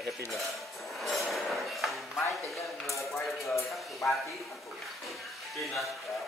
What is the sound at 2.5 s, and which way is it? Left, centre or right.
Dishes, left.